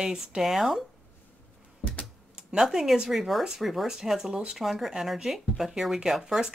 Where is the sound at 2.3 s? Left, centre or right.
Right.